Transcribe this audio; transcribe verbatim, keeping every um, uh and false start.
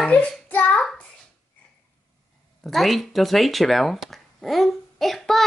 Wat is dat? Dat weet, dat weet je wel. Ik.